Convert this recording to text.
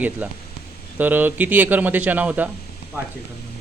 घेतला. तर किती एकरमध्ये चना होता? 5 एकर.